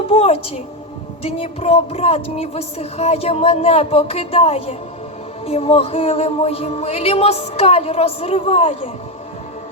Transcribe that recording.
Роботі. Дніпро, брат мій, висихає, мене покидає, і могили мої милі москаль розриває.